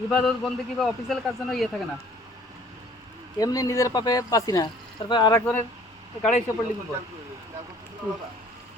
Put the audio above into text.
ইবাদত বন্দেগী বা অফিসিয়াল কাজ যেন ইয়ে থাকে না, এমনি নিজের পাপে বাঁচি না, তারপর আর একজনের গাড়ি এসে পড়লে বিপদ।